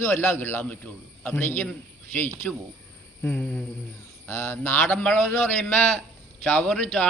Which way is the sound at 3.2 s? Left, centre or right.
Left.